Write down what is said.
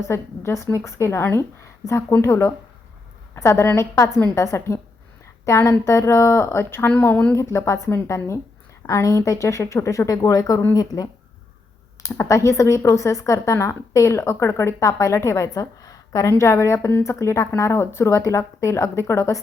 Just mix केलं आणि झाकून ठेवलं साधारण एक 5 मिनटासाठी. त्यानंतर छान मळून घेतलं 5 मिनटांनी आणि त्याचे असे छोटे छोटे गोळे करून घेतले. आता ही सगळी प्रोसेस करताना तेल कडकडीत तापायला ठेवायचं, कारण ज्यावेळी आपण चकली टाकणार आहोत सुरुवातीला तेल अगदी कडक असतं.